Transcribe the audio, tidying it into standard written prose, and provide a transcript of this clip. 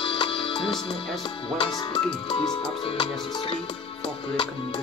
Listening as well as speaking is absolutely necessary for clear communication.